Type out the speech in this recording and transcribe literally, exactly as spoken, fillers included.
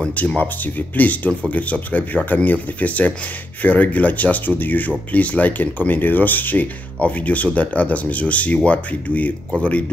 On Team Ups T V. Please don't forget to subscribe if you are coming here for the first time. If you're regular, just do the usual. Please like and comment and also share our video so that others may also see what we do here. Because what we do.